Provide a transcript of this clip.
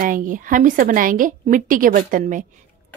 बनाएंगे। हम इसे बनाएंगे मिट्टी के बर्तन में।